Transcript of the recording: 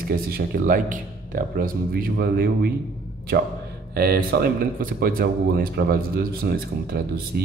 Esquece de deixar aquele like. Até o próximo vídeo, valeu e tchau. Só lembrando que você pode usar o Google Lens para várias outras opções, como traduzir.